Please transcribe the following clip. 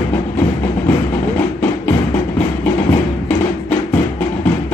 (no speech)